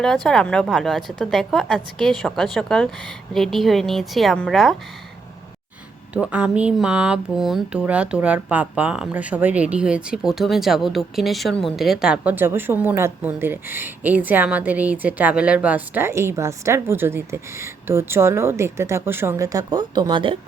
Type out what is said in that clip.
আছো আর আমরাও ভালো আছি। তো দেখো আজকে সকাল সকাল রেডি হয়ে নিয়েছি আমরা। তো আমি, মা, বোন, তোরা, তোরার পাপা, আমরা সবাই রেডি হয়েছি। প্রথমে যাব দক্ষিণেশ্বর মন্দিরে, তারপর যাব শম্ভুনাথ মন্দিরে। এই যে আমাদের এই যে ট্রাভেলার বাসটা, এই বাসটার পুজো দিতে। তো চলো দেখতে থাকো, সঙ্গে থাকো, তোমাদের।